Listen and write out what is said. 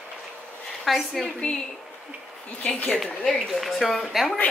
Hi, Snoopy. You can't get through. There you go. So now we're gonna.